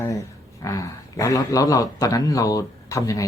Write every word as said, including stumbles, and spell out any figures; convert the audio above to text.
อ่า แล้วแล้วแล้วเราตอนนั้นเราทำยังไง